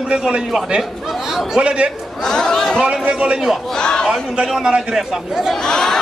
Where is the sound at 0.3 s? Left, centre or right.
Centre.